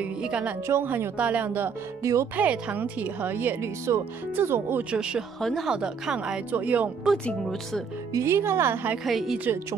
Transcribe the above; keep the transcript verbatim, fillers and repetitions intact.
羽衣甘蓝中含有大量的硫配糖体和叶绿素，这种物质是很好的抗癌作用。不仅如此，羽衣甘蓝还可以抑制肿。